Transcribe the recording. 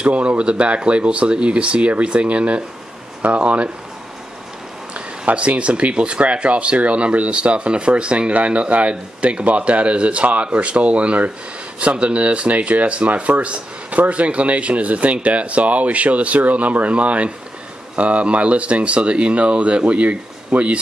Going over the back label so that you can see everything in it, on it. I've seen some people scratch off serial numbers and stuff, and the first thing that I think about that is it's hot or stolen or something of this nature. That's my first inclination, is to think that. So I always show the serial number in mine, my listing, so that you know that what you